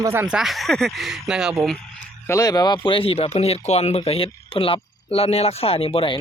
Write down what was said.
ว่าซั่นซะ นะครับผม ก็เลยแบบว่าผู้ใดที่แบบเพิ่นเฮ็ดก่อน เพิ่นก็เฮ็ด เพิ่นรับในราคานี้บ่ได้